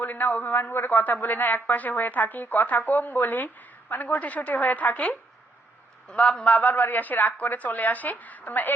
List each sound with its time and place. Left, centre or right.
0.0 s a woman's voice: left
6.1 s a man's voice: centre
6.6 s a woman's voice: left